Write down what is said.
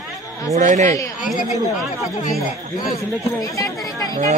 మూడు అయినాయి.